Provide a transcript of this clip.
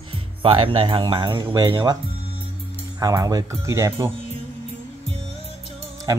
Và em này hàng mạng về nha bác, hàng mạng về cực kỳ đẹp luôn. Em.